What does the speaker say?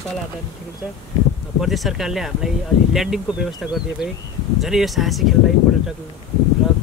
तल हान्दा ठिक हुन्छ। प्रदेश सरकारले हामीलाई अलि ल्यान्डिङको व्यवस्था गरिदिए भए झनै यो साहसी खेललाई पर्यटक र।